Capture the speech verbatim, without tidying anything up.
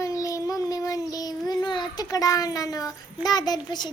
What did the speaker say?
म्हणली, मम्मी म्हणली, विनूला तिकडं आणा ना दादांपाशी.